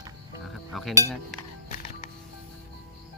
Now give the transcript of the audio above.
นะครับเอาแค่นี้ครับ